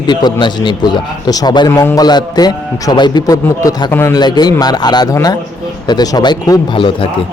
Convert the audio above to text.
বিপদনাশিনী পূজা। তো সবার মঙ্গলার্থে সবাই বিপদমুক্ত থাকানোর লাগেই মার আরাধনা, যাতে সবাই খুব ভালো থাকে।